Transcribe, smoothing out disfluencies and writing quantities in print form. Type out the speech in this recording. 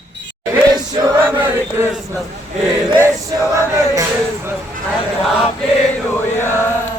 Wish you a Merry Christmas. We wish you a Merry Christmas and a Happy New Year.